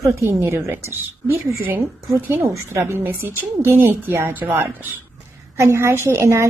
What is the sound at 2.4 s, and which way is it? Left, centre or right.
A woman's voice, right.